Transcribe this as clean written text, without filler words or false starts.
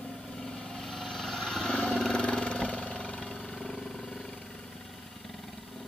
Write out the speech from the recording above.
(no speech)